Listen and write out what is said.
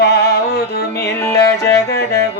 ಆವುದುಮಿಲ್ಲ ಜಗದ.